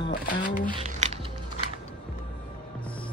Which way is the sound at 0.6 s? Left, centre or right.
Centre.